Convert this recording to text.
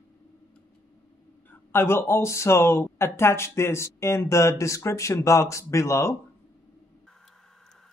I will also attach this in the description box below.